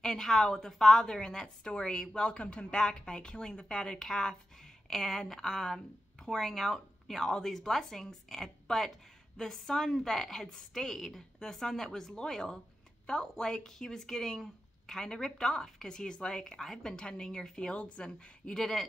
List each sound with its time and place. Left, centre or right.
0.0 s a woman's voice: centre
18.6 s speech: centre